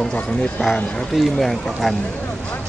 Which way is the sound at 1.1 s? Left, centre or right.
Centre.